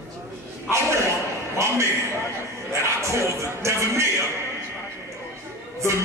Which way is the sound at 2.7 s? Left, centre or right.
Right.